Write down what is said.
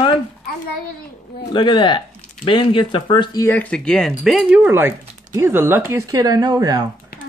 Look at that. Ben gets the first EX again. Ben, you were like, he's the luckiest kid I know now.